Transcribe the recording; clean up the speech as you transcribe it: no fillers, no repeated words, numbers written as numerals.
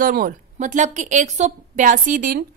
और मोर, मतलब कि 182 दिन।